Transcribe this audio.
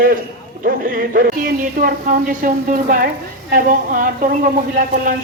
দুঃখী network foundation দুর্বার এবং তরঙ্গ মহিলা কল্যাণ।